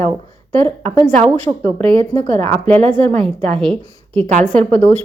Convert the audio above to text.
तर आपण जाऊ शकतो, प्रयत्न करा. आपल्याला जर माहीत आहे की कालसर्पदोष.